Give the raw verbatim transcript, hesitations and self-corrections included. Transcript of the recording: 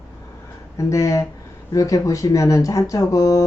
근데 이렇게 보시면은 한쪽은.